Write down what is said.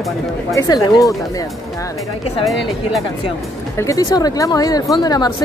Es el debut también, claro. Pero hay que saber elegir la canción. El que te hizo reclamo ahí del fondo era Marcelo.